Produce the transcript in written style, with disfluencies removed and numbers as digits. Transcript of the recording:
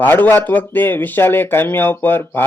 ભાડુઆત વખતે વિશાલે કામ્યા ઉપર.